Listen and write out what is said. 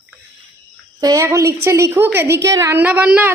তো এখন লিখছে, লিখুক। এদিকে রান্না বান্না।